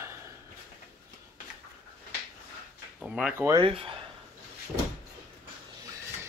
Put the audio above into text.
Little microwave.